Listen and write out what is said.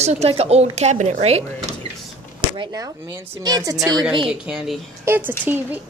This looks like an old cabinet, right? Right now? Me and Simeon's never going to get candy. It's a TV. It's a TV.